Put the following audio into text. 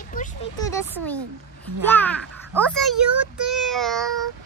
Push me to the swing. Yeah. Also you too.